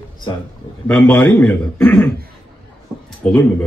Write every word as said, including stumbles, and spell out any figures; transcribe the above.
Sen, okey. Ben bağırayım mı ya da? Olur mu böyle?